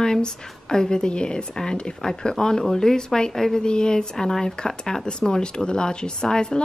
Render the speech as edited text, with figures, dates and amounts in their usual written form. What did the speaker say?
Times over the years, and if I put on or lose weight over the years, and I have cut out the smallest or the largest size. The